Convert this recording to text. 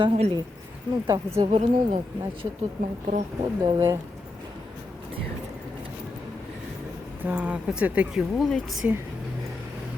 Взагалі, ну так, завернула, наче тут ми проходили. Так, оце такі вулиці.